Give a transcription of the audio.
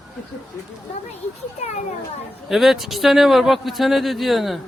Baba, iki tane var. Evet, iki tane var. Bak, bir tane de diğerine.